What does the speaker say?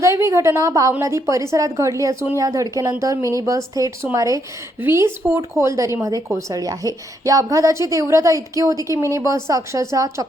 दुर्दैवी घटना बावनदी परिसरात घडली असून या धडकेनंतर मिनी बस थेट सुमारे 20 फूट खोल दरीमध्ये कोसळली आहे. या अपघाताची तीव्रता इतकी होती की मिनी बसचा अक्षरशः.